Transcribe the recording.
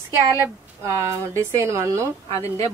Scallop design വന്നു. അതിന്റെ.